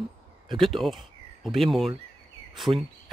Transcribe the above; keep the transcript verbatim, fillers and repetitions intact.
E gëtt och op eemol vun.